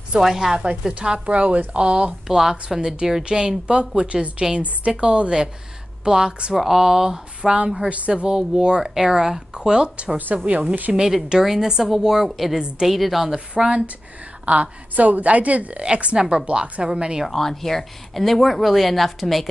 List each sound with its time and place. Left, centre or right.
0.2 s speech: centre
0.9 s a woman's voice: right
2.2 s speech: centre
3.3 s a woman's voice: right
10.9 s speech: centre
12.3 s speech: centre
14.4 s a woman's voice: right
17.3 s speech: centre